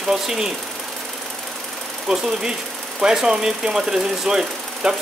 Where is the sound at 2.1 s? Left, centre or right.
Centre.